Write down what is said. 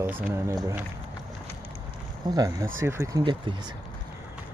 In our neighborhood. Hold on, let's see if we can get these.